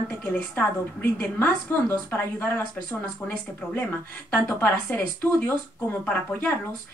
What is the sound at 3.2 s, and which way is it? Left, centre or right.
Speech, left.